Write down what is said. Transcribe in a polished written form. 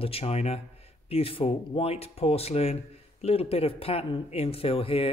The china, beautiful white porcelain, little bit of pattern infill here.